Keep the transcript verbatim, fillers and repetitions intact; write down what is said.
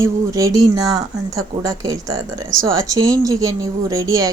ನೀವು ರೆಡಿನಾ ಅಂತ ಕೂಡ ಕೇಳ್ತಾ ಇದ್ದಾರೆ. ಸೊ ಆ ಚೇಂಜಿಗೆ ನೀವು ರೆಡಿ.